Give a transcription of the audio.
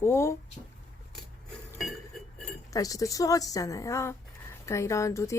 날씨도 추워지잖아요. 그러니까 이런 루디.